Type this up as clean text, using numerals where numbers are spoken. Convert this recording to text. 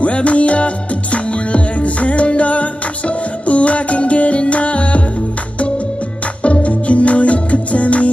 Wrap me up between your legs and arms. Ooh, I can get enough. You know you could tear me.